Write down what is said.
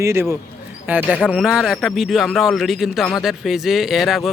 দেবো। দেখেন ওনার একটা ভিডিও আমরা অলরেডি কিন্তু আমাদের পেজে এর আগে।